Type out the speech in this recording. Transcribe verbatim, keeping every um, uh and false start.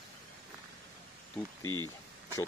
Tutti